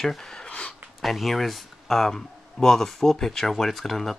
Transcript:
And here is, well, the full picture of what it's going to look.